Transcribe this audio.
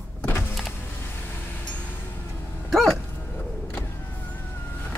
干。